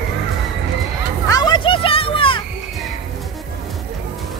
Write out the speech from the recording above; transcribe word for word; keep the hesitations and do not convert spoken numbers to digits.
أقوى شوشو أقوى.